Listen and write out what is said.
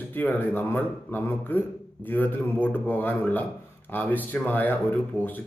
Energy, നമുക്ക് ജീവിതത്തിൽ മുമ്പോട്ട് പോകാനുള്ള ആവശ്യമായ ഒരു പോസിറ്റീവ്.